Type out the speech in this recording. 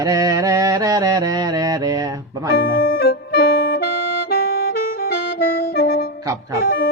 ประมาณนี้นะ ครับครับ